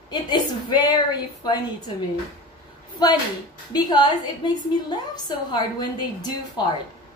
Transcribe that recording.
It is very funny to me. Funny because it makes me laugh so hard when they do fart.